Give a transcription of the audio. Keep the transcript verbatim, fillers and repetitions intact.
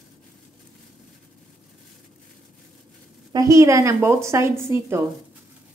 Pahiran ang both sides nito.